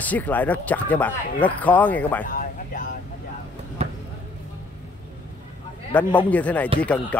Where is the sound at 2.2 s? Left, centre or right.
Left.